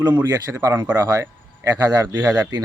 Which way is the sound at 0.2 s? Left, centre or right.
Right.